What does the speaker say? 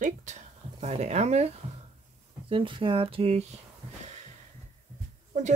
Beide Ärmel sind fertig. Und jetzt